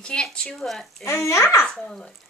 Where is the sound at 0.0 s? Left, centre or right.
Centre.